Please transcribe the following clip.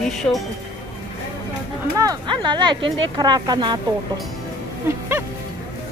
Isiokwu a na like ndị kara aka na-atọ ụtọ.